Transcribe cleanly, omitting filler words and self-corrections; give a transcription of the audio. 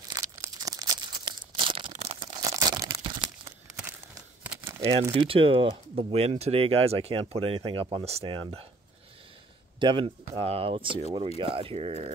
And due to the wind today, guys, I can't put anything up on the stand. Devin, let's see here. What do we got here?